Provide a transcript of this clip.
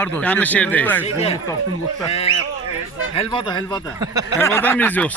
Yanlış yerdeyiz. Kumlukta, kumlukta. Helvada, helvada. Helvada mıyız yoksa?